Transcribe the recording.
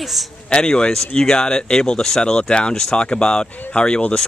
Anyways, you got it, able to settle it down. Just talk about how are you able to